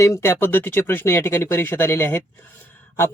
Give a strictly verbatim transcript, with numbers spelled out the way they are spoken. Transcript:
Same त्या पद्धतीचे प्रश्न या ठिकाणी परीक्षेत आलेले आहेत.